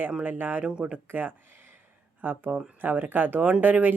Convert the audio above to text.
നമ്മളെല്ലാവരും കൊടുക്കുക. അപ്പം അവർക്ക് അതുകൊണ്ടൊരു വലിയ.